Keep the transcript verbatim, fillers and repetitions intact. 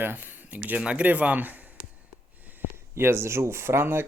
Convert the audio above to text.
Gdzie nagrywam. Jest żółw Franek.